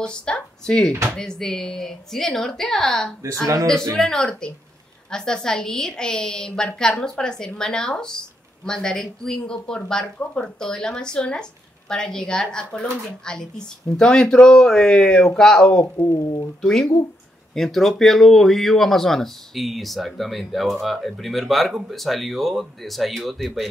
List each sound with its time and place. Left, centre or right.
0.0 s a sound: centre
1.1 s a woman's voice: centre
3.4 s speech: right
3.9 s a woman's voice: centre
16.1 s speech: left
16.6 s a woman's voice: centre